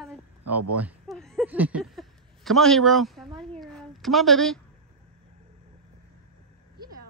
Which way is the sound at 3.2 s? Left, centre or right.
Centre.